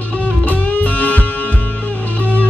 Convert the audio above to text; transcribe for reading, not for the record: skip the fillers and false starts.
(no speech)